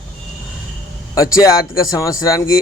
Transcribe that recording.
వచ్చే ఆర్థిక సంవత్సరానికి.